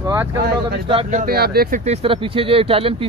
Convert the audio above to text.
तो आज का व्लॉग अभी स्टार्ट करते हैं। आप देख सकते हैं इस तरह पीछे जो इटालियन।